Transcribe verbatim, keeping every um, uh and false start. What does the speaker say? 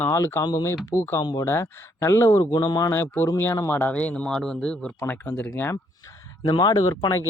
நாலு காம்புமே பூ காம்போட நல்ல ஒரு குணமான பொறுமையான மாடாகவே இந்த மாடு வந்து விற்பனைக்கு வந்திருக்குங்க. இந்த மாடு விற்பனைக்கு.